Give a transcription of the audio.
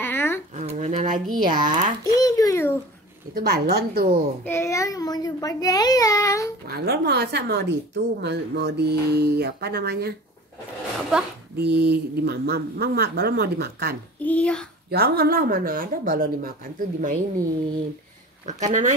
Mana lagi ya? Ini dulu. Itu balon tuh. Balon mau coba jalan. Balon mau masa mau di itu, mau di apa namanya? Apa? Di mamam. Emang balon mau dimakan? Iya. Janganlah, mana ada balon dimakan tuh, dimainin. Makanan.